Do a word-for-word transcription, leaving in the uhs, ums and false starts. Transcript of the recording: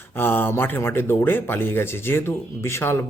মাঠে মাঠে দৌড়ে পালিয়ে গেছে। যেহেতু বিশাল।